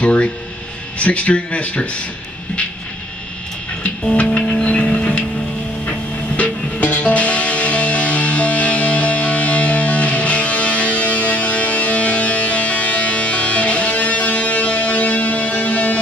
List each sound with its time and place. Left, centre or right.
0.0 s music: left
0.9 s speech: left
3.8 s music: left
4.6 s a sound: left
5.9 s music: left